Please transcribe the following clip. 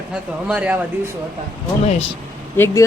થતો. અમારે આવા દિવસો હતા હો મહેશ, એક દિવસ.